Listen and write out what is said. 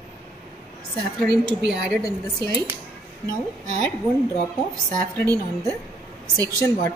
Safranin to be added in the slide. Now add one drop of safranin on the section what